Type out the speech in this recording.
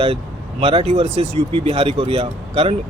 Marathi versus UP Bihari करूया, कारण.